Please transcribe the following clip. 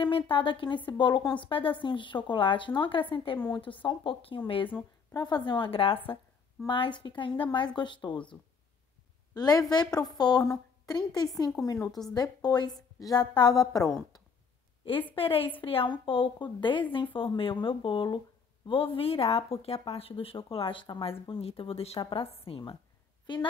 Incrementado aqui nesse bolo com uns pedacinhos de chocolate, não acrescentei muito, só um pouquinho mesmo, para fazer uma graça, mas fica ainda mais gostoso. Levei para o forno, 35 minutos depois já estava pronto. Esperei esfriar um pouco, desenformei o meu bolo, vou virar porque a parte do chocolate está mais bonita, eu vou deixar para cima.